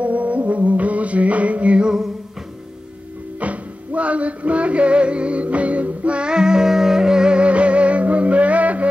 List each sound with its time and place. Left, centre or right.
0.0 s music: right
3.3 s music: right